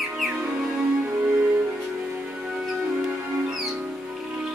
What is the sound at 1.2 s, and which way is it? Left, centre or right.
Music, centre.